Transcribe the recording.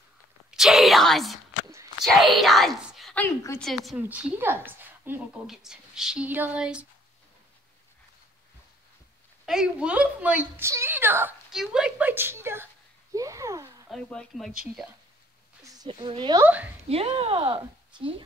Cheetahs! Cheetahs! I'm gonna go get some cheetahs. I'm gonna go get some cheetahs. I love my cheetah. Do you like my cheetah? Yeah. I like my cheetah. Is it real? Yeah. See?